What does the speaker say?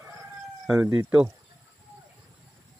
Ano dito.